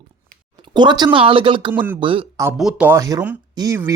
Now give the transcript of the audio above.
കുറച്ച് നാളുകൾക്ക് മുൻപ് അബു താഹിറും ഈ